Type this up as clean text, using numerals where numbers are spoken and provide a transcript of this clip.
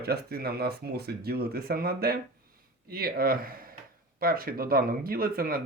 Частина в нас мусить ділитися на d. І перший доданок ділиться на